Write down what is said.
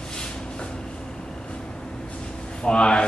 5.